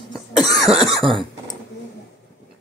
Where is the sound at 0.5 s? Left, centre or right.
Centre.